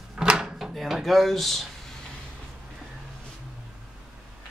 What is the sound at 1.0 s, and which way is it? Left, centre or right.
Speech, centre.